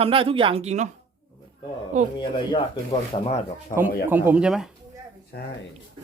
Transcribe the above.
ทำได้ทุกอย่างจริงเนาะ ก็ไม่มีอะไรยากเกินความสามารถหรอก ของ ถ้าเราอยาก ของผมใช่ไหม ใช่